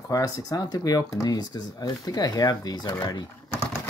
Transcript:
Classics. I don't think we opened these because I think I have these already.